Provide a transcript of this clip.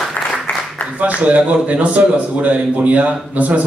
El fallo de la Corte no solo asegura la impunidad, no solo